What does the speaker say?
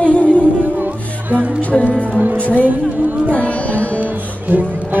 让春风吹到我。